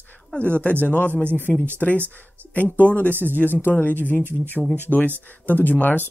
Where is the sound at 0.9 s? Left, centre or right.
Left.